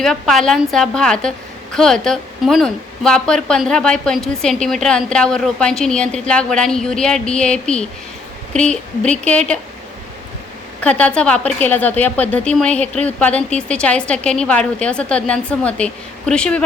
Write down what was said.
हिरव्या पालांचा भात खत म्हणून वापर, 15 बाय 25 सेंटीमीटर अंतरावर रोपांची नियंत्रित लागवड आणि urea, DAP, briquette खताचा वापर केला जातो. या पद्धतीमुळे हेक्टरी उत्पादन 30 ते 40 टक्क्यांनी वाढ होते, असं तज्ज्ञांचं मत आहे. कृषी विभाग.